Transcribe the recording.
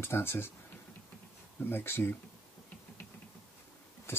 Circumstances that makes you.